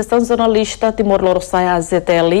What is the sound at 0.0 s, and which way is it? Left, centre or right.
A woman's voice, right.